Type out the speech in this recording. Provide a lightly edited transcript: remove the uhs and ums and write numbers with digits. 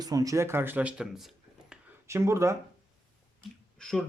Sonuç ile karşılaştırınız. Şimdi burada şurada.